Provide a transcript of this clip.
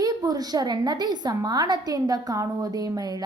ಪುರುಷರೆನ್ನದೇ ಸಮಾನತೆಯಿಂದ ಕಾಣುವುದೇ ಮಹಿಳಾ.